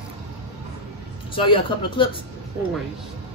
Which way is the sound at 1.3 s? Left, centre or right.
Centre.